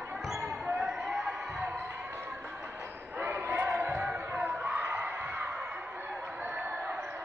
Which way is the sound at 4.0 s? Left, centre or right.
Right.